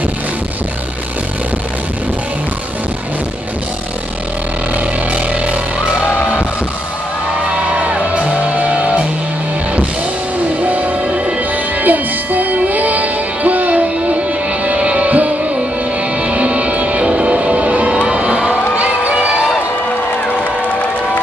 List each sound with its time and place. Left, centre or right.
4.7 s music: right
7.7 s music: right
10.6 s music: right
18.1 s a sound: right